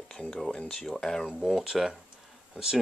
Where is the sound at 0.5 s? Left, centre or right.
Centre.